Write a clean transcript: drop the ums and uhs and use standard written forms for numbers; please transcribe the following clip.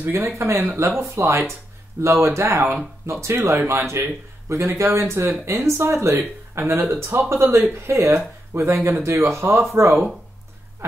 We're going to come in level flight, lower down, not too low mind you. We're going to go into an inside loop, and then at the top of the loop here, we're then going to do a half roll.